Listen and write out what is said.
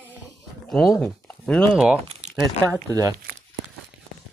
Oh, you know what? It's better today.